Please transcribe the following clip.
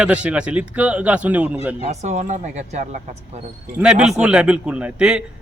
दर्शक असेल, इतकं घासून निवडणूक झाली. असं होणार नाही का 4 लाखाचा फरक? नाही, बिलकुल नाही, बिलकुल नाही. ते.